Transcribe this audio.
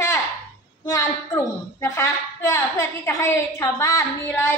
ค่ งานกลุ่มนะคะ เพื่อที่จะให้ชาวบ้านมีราย